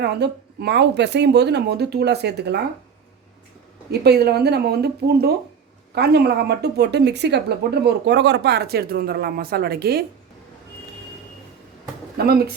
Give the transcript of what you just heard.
வந்து மாவு பிசையும் போது நம்ம வந்து தூளாக சேர்த்துக்கலாம். இப்போ இதில் வந்து நம்ம வந்து பூண்டும் காஞ்ச மிளகா மட்டும் போட்டு மிக்சி கப்பில் போட்டு நம்ம ஒரு கொர கொரப்பாக அரைச்சி எடுத்துகிட்டு வந்துடலாம் மசால் வடைக்கு. நம்ம மிக்சி.